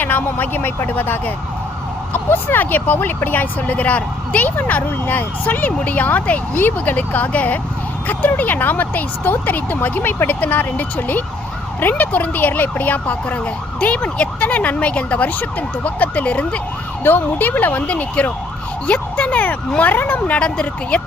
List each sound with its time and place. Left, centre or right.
0.0 s speech: left
6.5 s speech: left
17.0 s speech: left
20.4 s speech: left